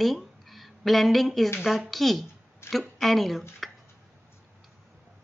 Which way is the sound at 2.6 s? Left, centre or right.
Left.